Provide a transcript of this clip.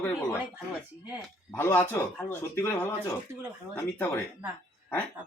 করে বলবা। অনেক ভালো আছি, হ্যাঁ। ভালো আছো? ভালো আছি। সত্যি করে ভালো আছো? সত্যি করে ভালো আছি। না মিথ্যা করে? না। হ্যাঁ?